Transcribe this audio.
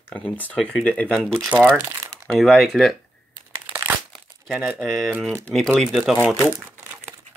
Donc une petite recrue de Evan Bouchard. On y va avec le Maple Leaf de Toronto.